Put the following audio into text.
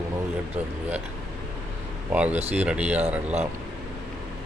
உணவு ஏற்றருள்க. வாழ்க சீரடியாரெல்லாம்.